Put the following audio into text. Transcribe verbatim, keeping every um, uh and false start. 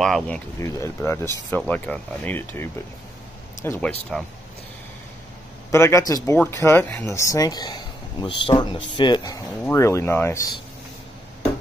I wanted to do that, but I just felt like I, I needed to, but it was a waste of time. But I got this board cut, and the sink was starting to fit really nice.